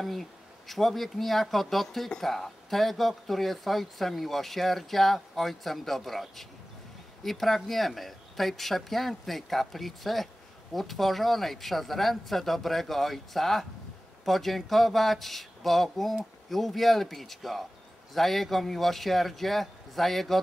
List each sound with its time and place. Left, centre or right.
0.0 s speech: centre